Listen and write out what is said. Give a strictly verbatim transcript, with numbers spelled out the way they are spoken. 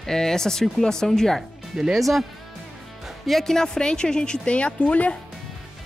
é, essa circulação de ar, beleza? E aqui na frente a gente tem a tulha.